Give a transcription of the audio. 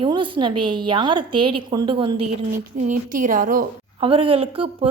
யூனுஸ் நபியை யார் தேடி கொண்டு வந்து நிறுத்துகிறாரோ அவர்களுக்கு.